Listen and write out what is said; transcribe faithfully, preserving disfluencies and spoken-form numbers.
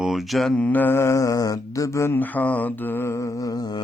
Cennet dibin hadir.